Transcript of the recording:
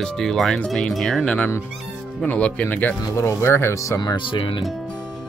Just do lion's mane here, and then I'm gonna look into getting a little warehouse somewhere soon and